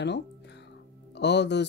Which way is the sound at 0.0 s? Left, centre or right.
Left.